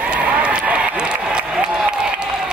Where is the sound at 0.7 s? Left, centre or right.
Right.